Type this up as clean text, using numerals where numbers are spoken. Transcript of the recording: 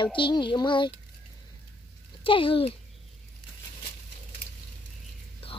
Chiên gì ông ơi? Trái hư.